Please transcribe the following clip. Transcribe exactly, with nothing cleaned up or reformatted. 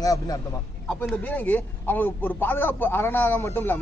அப்படின்னு அர்த்தமா. அப்ப இந்த பீரங்கி அவங்களுக்கு ஒரு பாதுகாப்பு அரணாக மட்டும் இல்லாம.